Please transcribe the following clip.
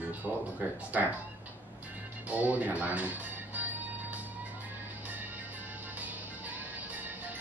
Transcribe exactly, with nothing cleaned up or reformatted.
OK start អូនេះអាឡាន។